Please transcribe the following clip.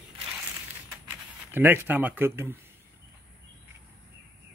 The next time I cooked them,